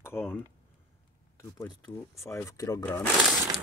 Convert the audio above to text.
Corn 2.25 kilograms.